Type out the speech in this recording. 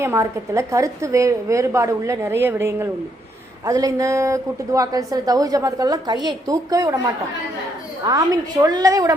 மார்க்கத்தில் கருத்து வேறுபாடு உள்ள நிறைய விடயங்கள் உண்டு. அதில் இந்த கூட்டு துவாக்கள், சில தௌஹீத் ஜமாத்துக்கள்லாம் கையை தூக்கவே விட மாட்டான், ஆமீன் சொல்லவே விட.